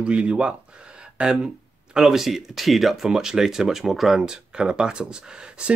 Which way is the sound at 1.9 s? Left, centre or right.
Centre.